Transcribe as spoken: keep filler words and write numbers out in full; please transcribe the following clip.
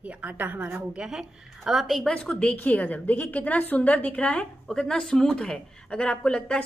ये आटा हमारा हो गया है। अब आप एक बार इसको देखिएगा जरूर, देखिए कितना सुंदर दिख रहा है और कितना स्मूथ है। अगर आपको लगता है।